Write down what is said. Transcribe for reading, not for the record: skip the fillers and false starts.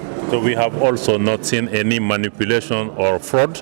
So we have also not seen any manipulation or fraud.